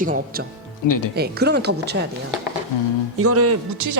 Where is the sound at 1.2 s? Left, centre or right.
Right.